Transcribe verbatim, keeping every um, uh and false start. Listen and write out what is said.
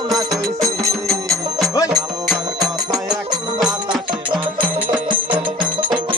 হইছে। ওই ভালোবাসার কথা এখন বাতাসে ভাসে।